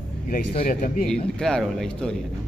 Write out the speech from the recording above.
Y la historia también, ¿no? Claro, la historia, ¿no?